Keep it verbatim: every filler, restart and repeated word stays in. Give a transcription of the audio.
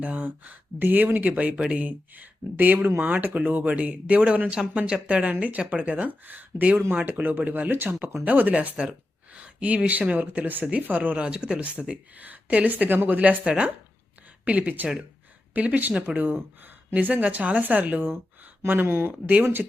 దేవునికి భయపడి, దేవుడు మాటకు లోబడి, దేవుడు ఎవరైనా చంపమని చెప్తాడా అండి? చెప్పడు కదా. దేవుడి మాటకు లోబడి వాళ్ళు చంపకుండా వదిలేస్తారు. ఈ విషయం ఎవరికి తెలుస్తుంది? ఫరో రాజుకు తెలుస్తుంది. తెలిస్తే గమ్మున వదిలేస్తాడా? పిలిపించాడు. పిలిపించినప్పుడు నిజంగా చాలాసార్లు మనము దేవుని చిత్తం.